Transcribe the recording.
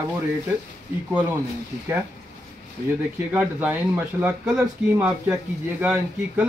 वो rate equal होने हैं, ठीक है। तो ये देखिएगा डिज़ाइन माशाल्लाह, कलर स्कीम आप चेक कीजिएगा, इनकी कलर।